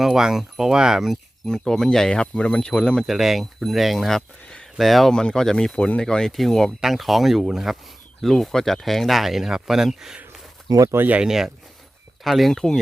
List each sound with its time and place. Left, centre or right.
0.0 s speech: centre
1.5 s speech: centre
3.1 s speech: centre
5.1 s speech: centre
6.3 s speech: centre
6.8 s speech: centre
11.2 s speech: centre
12.2 s speech: centre